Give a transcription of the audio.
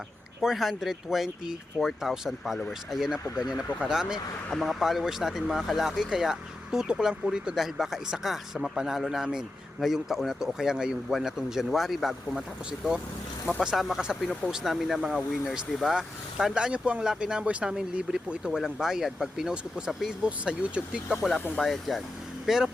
424,000 followers. Ayan na po, ganyan na po karami ang mga followers natin, mga kalaki. Kaya tutok lang po rito dahil baka isa ka sa mapanalo namin ngayong taon na to o kaya ngayong buwan na tong January bago po matapos ito. Mapasama ka sa pinopost namin ng mga winners, di ba? Tandaan nyo po ang lucky numbers namin, libre po ito, walang bayad. Pag pinost ko po sa Facebook, sa YouTube, TikTok, wala pong bayad dyan. Pero